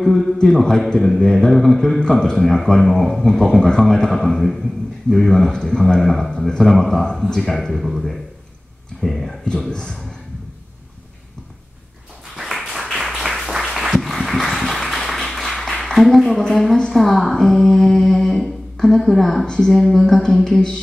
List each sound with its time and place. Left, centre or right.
0.0 s a man's voice: centre
7.8 s a man's voice: centre
9.7 s a man's voice: centre
12.4 s a sound: centre
12.9 s applause: centre
16.4 s a man's voice: centre
19.4 s a man's voice: centre
19.7 s a man's voice: centre